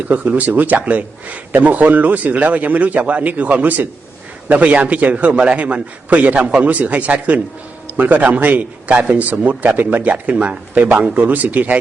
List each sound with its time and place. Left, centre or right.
0.1 s a man's voice: right